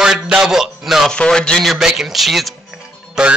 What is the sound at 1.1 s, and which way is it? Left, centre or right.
Speech, centre.